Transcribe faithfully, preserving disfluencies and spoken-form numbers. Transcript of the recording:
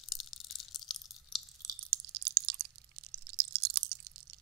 (no speech)